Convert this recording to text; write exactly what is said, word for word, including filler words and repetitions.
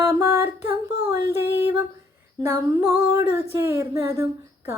കാമാർത്ഥം പോൽ ദൈവം നമ്മോടു ചേർന്നതും.